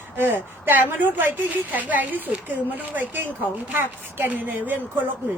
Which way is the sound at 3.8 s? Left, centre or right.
Right.